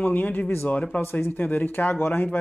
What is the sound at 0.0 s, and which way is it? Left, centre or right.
Speech, left.